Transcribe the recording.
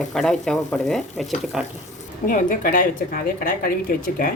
கடாய் தேவைப்படுது, வச்சுட்டு காட்டுறேன். இங்கே வந்து கடாய் வச்சுருக்கேன். அதே கடாய் கழுவிட்டு வச்சுட்டேன்.